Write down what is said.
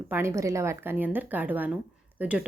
પાણી ભરેલા વાટકાની અંદર કાઢવાનું. તો જો.